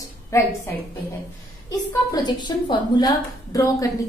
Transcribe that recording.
Right side पे है। इसका projection formula draw करने।